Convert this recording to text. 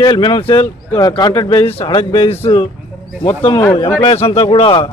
Minimum scale, contract basis, ad hoc basis మొత్తం employees అంతా కూడా.